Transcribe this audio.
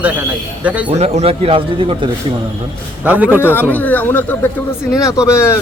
দেখায় নাই, দেখাইছে। ওনারা কি রাজনীতি করতে কি মনে হয়? রাজনীতি করতে আমি ওনার তো ব্যক্তিগত চিনি না, তবে।